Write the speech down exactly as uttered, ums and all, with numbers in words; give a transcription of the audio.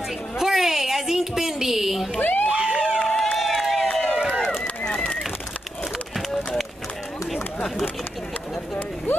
Jorge as Ink Bindi.